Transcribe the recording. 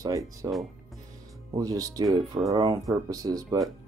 So we'll just do it for our own purposes. But